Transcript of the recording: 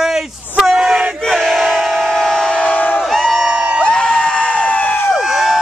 Springfield!